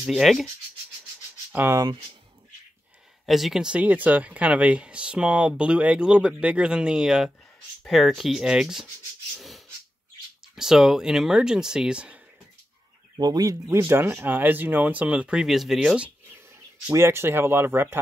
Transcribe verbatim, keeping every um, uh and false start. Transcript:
The egg. Um, as you can see, it's a kind of a small blue egg, a little bit bigger than the uh, parakeet eggs. So in emergencies, what we, we've done, uh, as you know in some of the previous videos, we actually have a lot of reptiles.